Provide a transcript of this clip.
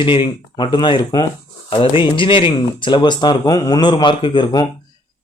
Engineering மட்டும்தான் இருக்கும். அதாவது இன்ஜினியரிங் சிலபஸ் தான் இருக்கும். 300 மார்க்குக்கு இருக்கும்.